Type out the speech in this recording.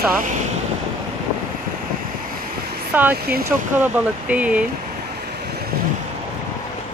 Sakin, çok kalabalık değil.